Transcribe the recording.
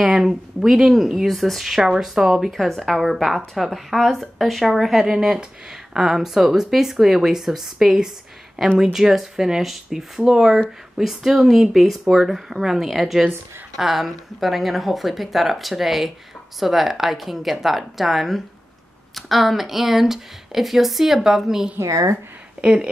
And we didn't use this shower stall because our bathtub has a shower head in it. So it was basically a waste of space, and we just finished the floor. We still need baseboard around the edges, but I'm gonna hopefully pick that up today so that I can get that done. And if you'll see above me here, it